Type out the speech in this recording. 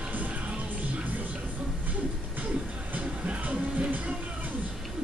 Now slap yourself. Now pinch your nose.